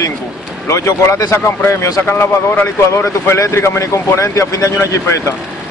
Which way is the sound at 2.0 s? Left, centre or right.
Left.